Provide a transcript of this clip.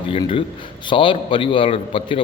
என்று சார் பதிவாளர் பத்திர.